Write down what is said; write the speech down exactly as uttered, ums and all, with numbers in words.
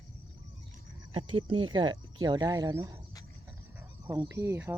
อาทิตย์นี้ก็เกี่ยวได้แล้วเนาะ ของพี่เขา